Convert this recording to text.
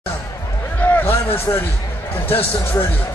Climbers ready, contestants ready.